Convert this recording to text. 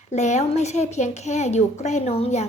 แล้วไม่ใช่เพียงแค่อยู่ใกล้น้องอย่าง